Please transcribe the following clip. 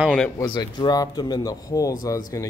It was I dropped them in the holes I was going to